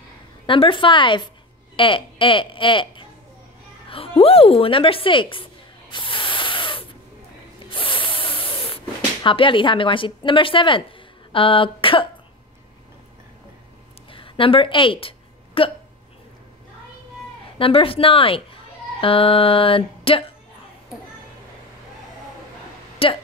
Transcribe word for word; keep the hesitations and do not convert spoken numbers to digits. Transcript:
Number five, e e e. Woo! Number six. 好，不要理它，没关系。Number seven, 呃，k。Number eight, g。Number nine, 呃，d。D。